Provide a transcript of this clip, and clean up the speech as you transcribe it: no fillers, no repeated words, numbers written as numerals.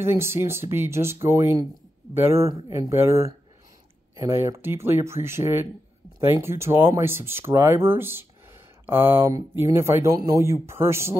Everything seems to be just going better and better, and I deeply appreciate it. Thank you to all my subscribers. Even if I don't know you personally,